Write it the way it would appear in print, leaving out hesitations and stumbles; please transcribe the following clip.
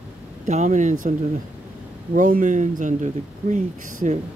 Dominance under the Romans, under the Greeks.